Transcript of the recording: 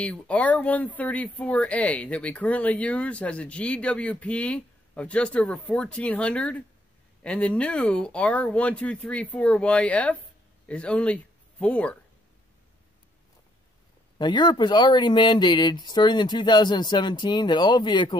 The R134A that we currently use has a GWP of just over 1400, and the new R1234yf is only 4. Now, Europe has already mandated, starting in 2017, that all vehicles